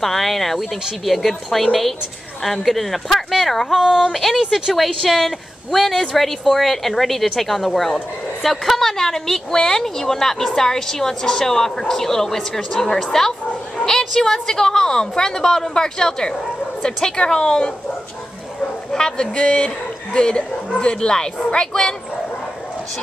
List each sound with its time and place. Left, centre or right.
0.0 s a woman's voice: centre
4.4 s speech: centre
4.7 s a woman's voice: centre; by 17.7 s left
18.9 s speech: left
19.3 s speech: left
20.2 s a woman's voice: left